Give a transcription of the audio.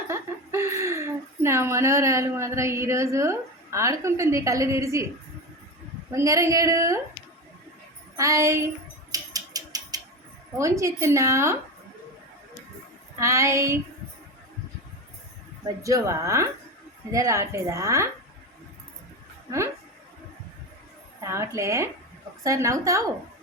నా మనవరాలు మాత్రం ఈరోజు ఆడుకుంటుంది కళ్ళు తెరిచి. బంగారం గాడు హాయ్, ఫోన్ చేస్తున్నావు? హాయ్ బజ్జోవా, ఇదే రావట్లేదా? రావట్లే. ఒకసారి నవ్వుతావు.